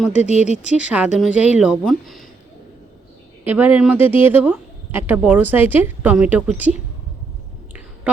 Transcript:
মধ্যে দিয়ে দিচ্ছি স্বাদ অনুযায়ী লবণ। এবার এর মধ্যে দিয়ে দেবো একটা বড় সাইজের টমেটো কুচি।